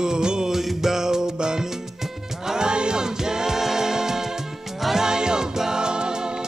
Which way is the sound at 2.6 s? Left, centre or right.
Right.